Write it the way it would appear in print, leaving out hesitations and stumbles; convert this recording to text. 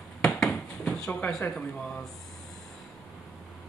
紹介したいと思います。